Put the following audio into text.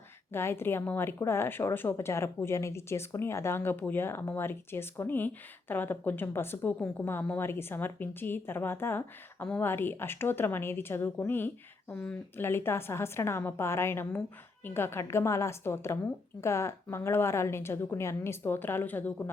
గాయత్రి అమ్మవారికి కూడా షోడశోపచార పూజ అనేది చేసుకుని, అదాంగ పూజ అమ్మవారికి చేసుకొని, తర్వాత కొంచెం పసుపు కుంకుమ అమ్మవారికి సమర్పించి, తర్వాత అమ్మవారి అష్టోత్తరం అనేది చదువుకుని, లలితా సహస్రనామ పారాయణము, ఇంకా ఖడ్గమాల స్తోత్రము, ఇంకా మంగళవారాలు నేను చదువుకునే అన్ని స్తోత్రాలు చదువుకున్నాను.